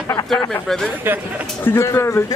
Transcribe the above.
From Thurman, brother. King of Thurman.